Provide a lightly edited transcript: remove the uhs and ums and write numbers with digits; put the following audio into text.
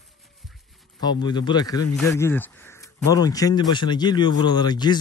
Pablo'yu da bırakırım, gider gelir. Baron kendi başına geliyor buralara, geziyor.